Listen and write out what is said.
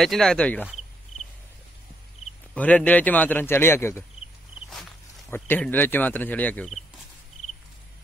ലൈറ്റിന്റെ അകത്ത് വയ്ക്കടാ. ഒരു ഹെഡ് ലൈറ്റ് മാത്രം ചെളിയാക്കി വെക്ക്. ഒറ്റ ഹെഡ് ലൈറ്റ് മാത്രം ചെളിയാക്കി വെക്ക്.